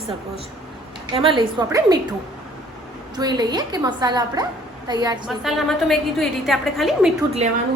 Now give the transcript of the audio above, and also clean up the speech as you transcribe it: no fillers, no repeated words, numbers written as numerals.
શકો છો. એમાં લઈશું આપણે મીઠું. જોઈ લઈએ કે મસાલા આપણા તૈયાર છે. મસાલામાં તો મેં કીધું એ રીતે આપણે ખાલી મીઠું જ લેવાનું.